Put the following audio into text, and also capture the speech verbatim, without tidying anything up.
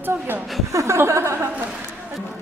깜짝이야.